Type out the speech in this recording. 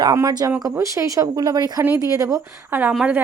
আমার জামা কাপড় সেই সবগুলো আবার এখানেই দিয়ে দেবো। আর আমার।